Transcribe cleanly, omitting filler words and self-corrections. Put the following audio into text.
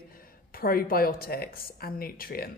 probiotics and nutrients.